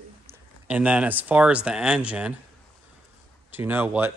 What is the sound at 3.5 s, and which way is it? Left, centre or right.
Speech, centre.